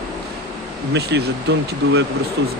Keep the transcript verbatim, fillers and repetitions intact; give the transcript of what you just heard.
Myślisz, że Dunki były po prostu.